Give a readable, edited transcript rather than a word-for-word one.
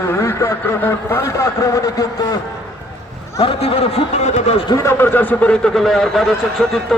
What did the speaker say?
উল্টো আক্রমণ, পাল্টা আক্রমণে কিন্তু ভারতীয় ফুটবল একাদশ 2 নম্বর জার্সি পরিহিত খেলোয়াড় বাড়িয়েছেন সতীর্থ।